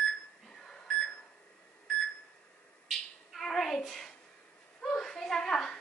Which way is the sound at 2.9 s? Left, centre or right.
Centre.